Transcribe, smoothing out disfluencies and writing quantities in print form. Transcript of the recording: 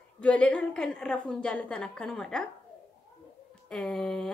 Ijoolleen halkan rafuun jaalatan akkanumadha.